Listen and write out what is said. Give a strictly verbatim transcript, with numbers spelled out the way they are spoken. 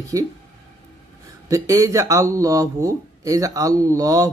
দেখি। তো এই যে আল্লাহু, এই যে আল্লাহ।